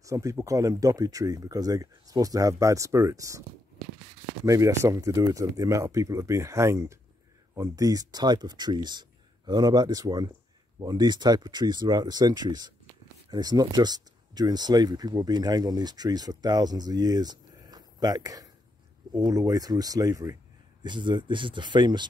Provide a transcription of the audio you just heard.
Some people call them Duppy tree because they're supposed to have bad spirits. Maybe that's something to do with the amount of people that have been hanged on these type of trees. I don't know about this one, but on these type of trees throughout the centuries. And it's not just during slavery. People were being hanged on these trees for thousands of years back, all the way through slavery. This is the famous